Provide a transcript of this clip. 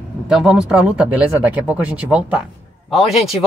Então vamos pra luta, beleza? Daqui a pouco a gente volta. Bom, gente,